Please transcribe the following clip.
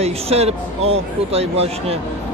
Szerb, o tutaj właśnie.